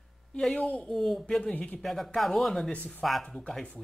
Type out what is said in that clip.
E aí o Pedro Henrique pega carona nesse fato do Carrefour.